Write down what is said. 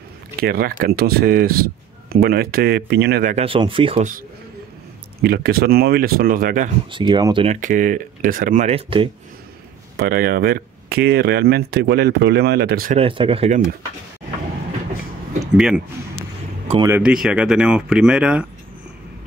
Que rasca. Entonces, bueno, estos piñones de acá son fijos y los que son móviles son los de acá. Así que vamos a tener que desarmar este para ver qué realmente, cuál es el problema de la tercera de esta caja de cambio. Bien, como les dije, acá tenemos primera,